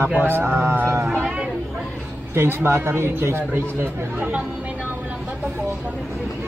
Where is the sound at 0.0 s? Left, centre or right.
Right.